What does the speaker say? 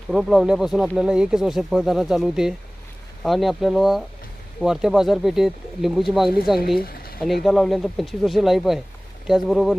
रोप लावल्यापासून आपल्याला एकच वर्षात फळधारणा चालू होते आणि आपल्याला वाढत्या बाजारपेठेत लिंबूची मागणी चांगली आणि एकदा लावल्यानंतर 25 वर्ष लाईफ आहे. त्याचबरोबर.